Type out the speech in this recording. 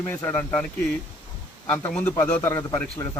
వేశాడు అంటానికి అంతకుముందు 10వ తరగతి పరీక్షలకు.